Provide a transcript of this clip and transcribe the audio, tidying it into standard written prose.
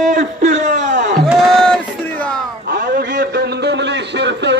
Shriram. Shriram. अवघी दुमदुमली शिरस.